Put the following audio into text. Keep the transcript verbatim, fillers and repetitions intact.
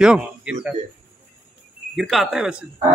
क्यों? गिरका गिरका आता है वैसे।